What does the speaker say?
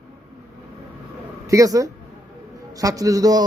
ঠিক আছে? 47 যদি।